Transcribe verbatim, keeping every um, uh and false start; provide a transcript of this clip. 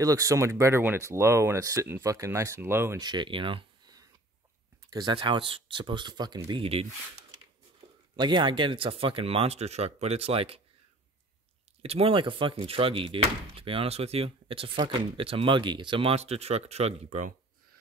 It looks so much better when it's low and it's sitting fucking nice and low and shit, you know? Because that's how it's supposed to fucking be, dude. Like, yeah, I get it's a fucking monster truck, but it's like, it's more like a fucking truggy, dude, to be honest with you. It's a fucking, it's a muggy. It's a monster truck truggy, bro.